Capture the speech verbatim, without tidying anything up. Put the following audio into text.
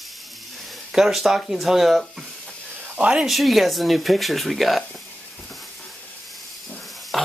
Got our stockings hung up. Oh, I didn't show you guys the new pictures we got.